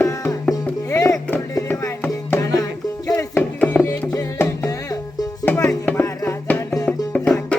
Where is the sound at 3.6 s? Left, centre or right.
Left.